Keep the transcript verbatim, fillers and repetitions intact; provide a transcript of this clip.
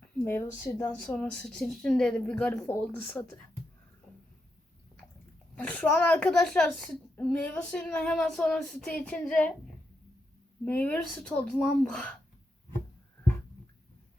Meyve suyundan sonra süt içince de bir garip oldu tadı. Şu an arkadaşlar süt, meyve suyundan hemen sonra sütü içince meyve süt oldu lan bu.